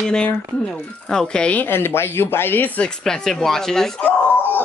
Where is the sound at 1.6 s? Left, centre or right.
Left.